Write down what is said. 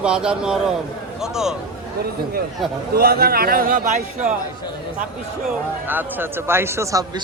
বাজার নরম। কত? 2000, 1800, 2200, 2600। আচ্ছা আচ্ছা, 2200, 2600।